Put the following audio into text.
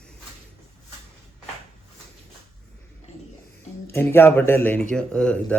എനിക്ക് അവിടെ അല്ല, എനിക്ക് ഇതാ.